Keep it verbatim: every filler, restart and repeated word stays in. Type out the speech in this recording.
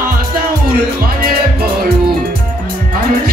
Saoul, manye polo.